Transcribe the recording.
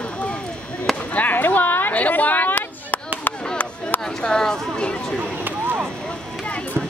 Way to watch. Way to watch. Charles.